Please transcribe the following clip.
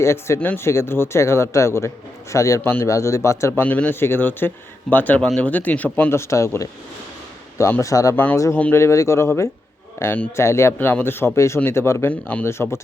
এক সেট নেন সেক্ষেত্রে হচ্ছে 1000 টাকা করে শাড়ি আর পাঞ্জাবি। আর যদি বাচ্চার পাঞ্জাবি নেন সেক্ষেত্রে হচ্ছে বাচ্চার পাঞ্জাবি হচ্ছে 350 টাকা করে। তো আমরা সারা বাংলাদেশে হোম ডেলিভারি করা হবে। অ্যান্ড চাইলে আপনারা আমাদের শপে এসেও নিতে পারবেন। আমাদের শপ হচ্ছে।